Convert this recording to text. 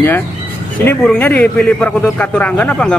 Ya. Ini burungnya dipilih perkutut katuranggan apa enggak,